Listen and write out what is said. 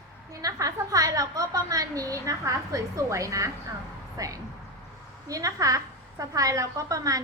นี่นะคะสะพายเราก็ประมาณนี้นะคะ สวยๆนะอ้าวแสง นี่นะคะสะพายเราก็ประมาณ